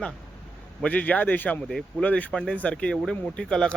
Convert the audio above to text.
ना. म्हणजे ज्या देशामध्ये पु ल देशपांडेंसारखे एवढे मोठे कलाकार.